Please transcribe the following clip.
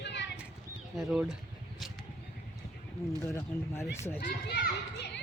Road ઊંધો round મારું છું આજે.